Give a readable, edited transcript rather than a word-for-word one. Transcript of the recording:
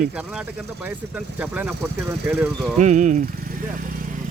ಕರ್ನಾಟಕದಿಂದ ಬಯಸಿದ್ದಂತ ಚಪ್ಪಳೆ ನಾವು ಕೊಡ್ತೀವಿ ಅಂತ ಹೇಳಿರೋದು. ಹ್ಞೂ ಹ್ಞೂ. ಇದೆ.